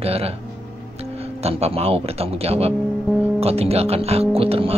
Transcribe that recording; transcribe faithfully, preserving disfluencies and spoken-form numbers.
Udara. Tanpa mau bertanggung jawab, kau tinggalkan aku termakan.